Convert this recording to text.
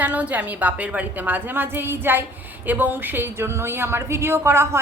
জানো যে আমি বাপের বাড়িতে মাঝে মাঝেই যাই এবং সেই জন্যই আমার ভিডিও করা হয়।